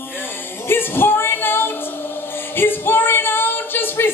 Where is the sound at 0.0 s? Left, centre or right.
Left.